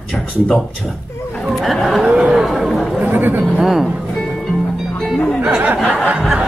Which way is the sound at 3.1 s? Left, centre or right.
Right.